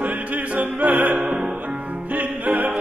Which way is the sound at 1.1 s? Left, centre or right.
Right.